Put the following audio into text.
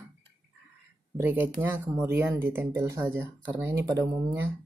Bracketnya kemudian ditempel saja, karena ini pada umumnya.